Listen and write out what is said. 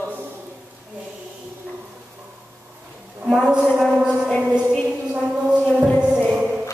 Amados hermanos, el Espíritu Santo siempre se